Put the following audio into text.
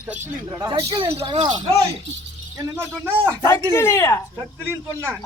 சக்கிலின்றடா. சக்கில் என்றாங்க. ஏய், என்ன சொன்ன? சக்கிலி. சக்கிலின்னு சொன்ன.